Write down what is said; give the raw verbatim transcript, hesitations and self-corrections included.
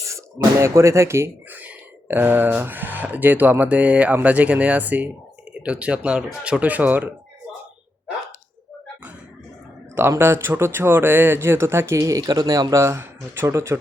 মানে করে থাকি। যেহেতু আমাদের আমরা যেখানে আছি এটা হচ্ছে আপনার ছোট শহর। তো আমরা ছোট শহরে যেহেতু থাকি, এই কারণে আমরা ছোট ছোট।